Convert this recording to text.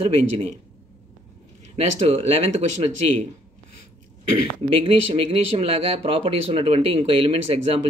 బెంజినే. Next 11th question వచ్చి magnesium లాగా properties ఉన్నటువంటి ఇంకో ఎలిమెంట్స్ ఎగ్జాంపుల్.